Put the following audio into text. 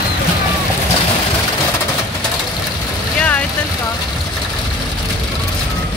Յա, այդ էլ կա։